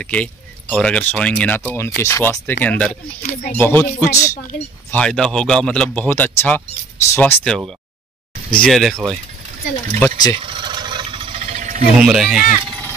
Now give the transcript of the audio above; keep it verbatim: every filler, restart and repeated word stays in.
के और अगर सोएंगे ना तो उनके स्वास्थ्य के अंदर बहुत कुछ फायदा होगा, मतलब बहुत अच्छा स्वास्थ्य होगा। ये देखो भाई बच्चे घूम रहे हैं।